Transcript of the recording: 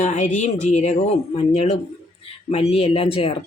അരിയും ജീരകവും മഞ്ഞളും മല്ലിയെല്ലാം ചേർത്ത്.